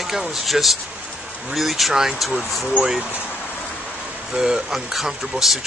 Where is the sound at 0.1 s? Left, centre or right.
Centre.